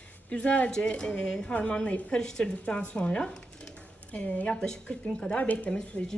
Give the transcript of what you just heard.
Güzelce harmanlayıp karıştırdıktan sonra yaklaşık 40 gün kadar bekleme süreci.